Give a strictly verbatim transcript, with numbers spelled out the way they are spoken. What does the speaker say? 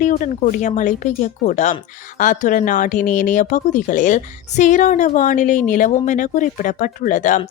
இடியுடன் கூடிய மழை பெய்யக்கூடும். அத்துடன் நாட்டின் ஏனைய பகுதிகளில் சீரான வானிலை நிலவும் என குறிப்பிடப்பட்டுள்ளது.